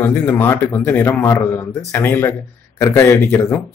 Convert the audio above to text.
வந்து இந்த மாட்டுக்கு வந்து நிறம் மாறுறது வந்து சினையில கற்காய் அடிக்கிறதும்.